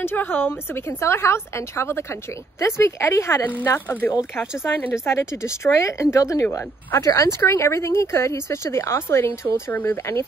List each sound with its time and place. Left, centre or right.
0.0 s speech: left
3.6 s speech: left
4.9 s speech: left
9.7 s speech: left